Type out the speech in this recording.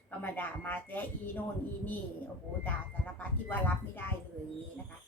ก็มาด่ามาแจ๊อีโน่นอีนี่โอ้โหด่าสารพัดที่ว่ารับไม่ได้เลยอย่างนี้นะคะ